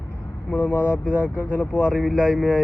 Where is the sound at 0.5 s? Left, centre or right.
Left.